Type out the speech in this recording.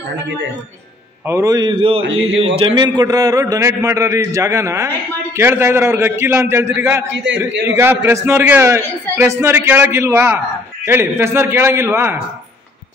ನನಗಿದೆ. ಅವರು ಇದು ಈ ಜಮೀನ್ ಕೊಟ್ರವರು ಡೊನೇಟ್ ಮಾಡ್ಯಾರ ಈ ಜಾಗನ ಕೇಳ್ತಾ ಇದಾರೆ, ಅವ್ರಿಗೆ ಹಕ್ಕಿಲ್ಲ ಅಂತ ಹೇಳ್ತೀರಿ. ಈಗ ಪ್ರೆಸ್ನವ್ರಿಗೆ ಕೇಳಕ್ಕಿಲ್ವಾ ಹೇಳಿ? ಪ್ರೆಸ್ನವ್ರು ಕೇಳಂಗಿಲ್ವಾ?